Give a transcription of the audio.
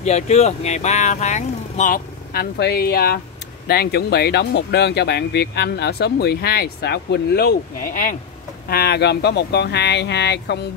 Giờ trưa ngày 3 tháng 1, anh Phi đang chuẩn bị đóng một đơn cho bạn Việt Anh ở xóm 12, xã Quỳnh Lưu, Nghệ An. Gồm có một con 220.